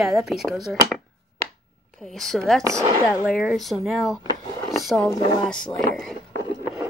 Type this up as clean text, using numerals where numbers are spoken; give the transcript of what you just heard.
Yeah, that piece goes there. Okay, so that's that layer. So now solve the last layer.